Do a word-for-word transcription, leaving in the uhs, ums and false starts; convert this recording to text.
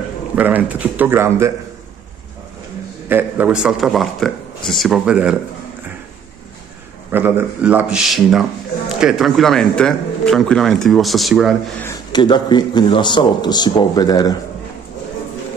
Veramente tutto grande. E da quest'altra parte, se si può vedere, guardate la piscina, che tranquillamente, tranquillamente vi posso assicurare che da qui, quindi dal salotto, si può vedere.